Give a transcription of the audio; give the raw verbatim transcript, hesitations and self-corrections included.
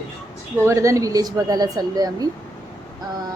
Govardhan village बघायला चाललो आहे आम्ही. अं,